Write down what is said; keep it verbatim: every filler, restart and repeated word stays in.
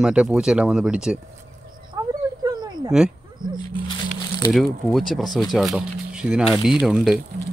മറ്റേ പൂച്ചയെല്ലാം വന്ന് പിടിച്ച്. ഏ ഒരു പൂച്ച പ്രസവിച്ച കേട്ടോ. പക്ഷെ ഇതിനടിയിലുണ്ട്.